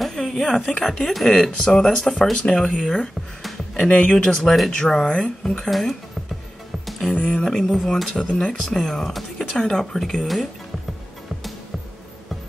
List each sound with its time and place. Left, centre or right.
0.0 s speech: centre
3.4 s music: centre
3.9 s speech: left
5.7 s speech: centre
7.2 s speech: left
7.4 s speech: centre
8.2 s speech: centre